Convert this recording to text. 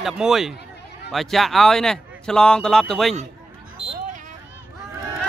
11 បាទ ចាក់ឲ្យនេះ ឆ្លងត្រឡប់ទៅវិញ។